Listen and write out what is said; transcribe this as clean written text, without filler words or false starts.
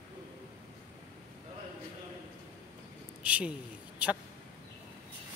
시작.